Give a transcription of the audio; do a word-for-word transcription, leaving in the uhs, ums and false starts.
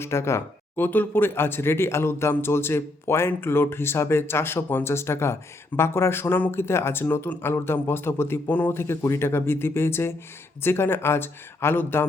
টাকা। কোতুলপুরে আজ রেডি আলুর দাম চলছে পয়েন্ট লোড হিসাবে চারশো পঞ্চাশ টাকা। বাঁকুড়ার সোনামুখীতে আজ নতুন আলুর দাম বস্তাপ্রতি পনেরো থেকে কুড়ি টাকা বৃদ্ধি পেয়েছে, যেখানে আজ আলুর দাম।